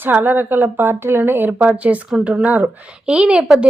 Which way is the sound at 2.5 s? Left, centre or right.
Right.